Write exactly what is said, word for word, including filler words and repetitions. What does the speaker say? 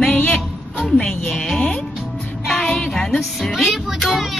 매예, 엄매예 빨간 옷을 입고.